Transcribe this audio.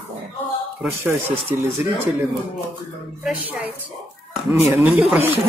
Прощайся с телезрителями. Прощайте. Не, ну не прощайся.